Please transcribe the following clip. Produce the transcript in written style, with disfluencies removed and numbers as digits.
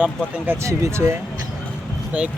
Rampotengka ছি বিচে। তাই।